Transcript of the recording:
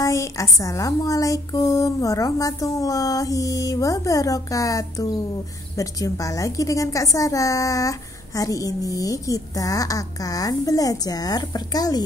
Hai, Assalamualaikum warahmatullahi wabarakatuh. Berjumpa lagi dengan Kak Sarah. Hari ini kita akan belajar perkalian.